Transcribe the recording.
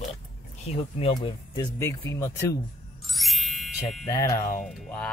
He hooked me up with this big female too. Check that out. Wow.